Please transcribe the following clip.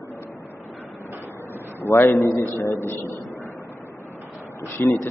Waye ne zai shayar da shi? To shine ta.